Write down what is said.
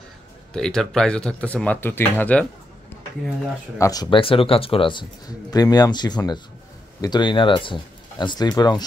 তো এটার প্রাইসও থাকতেছে মাত্র 3800। ব্যাক সাইডেও কাজ করা আছে, প্রিমিয়াম শিফনের, ভিতরে ইনার আছে অ্যান্ড স্লিপের অংশ।